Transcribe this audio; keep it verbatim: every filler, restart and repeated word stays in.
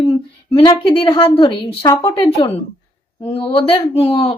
মীনাক্ষীদির হাত ধরেই সাপোর্টের জন্য। উম, ওদের। উম,